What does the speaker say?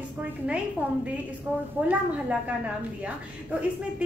इसको एक नई फॉर्म दी, इसको होला मोहल्ला का नाम दिया। तो इसमें।